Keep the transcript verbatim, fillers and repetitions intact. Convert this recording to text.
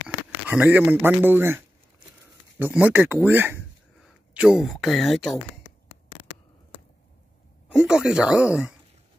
Hồi nãy giờ mình banh bư nha, được mấy cây củi á. Chù, cây hai chầu. Không có cái dở.